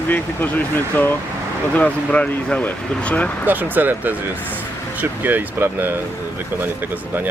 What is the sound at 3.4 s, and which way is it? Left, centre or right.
Speech, right.